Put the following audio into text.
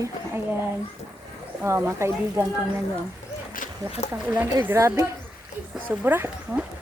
Ayan. Oh, mga kaibigan, tingnan nyo. Lakas ng ulan. Ay, grabe. Sobra. Oh.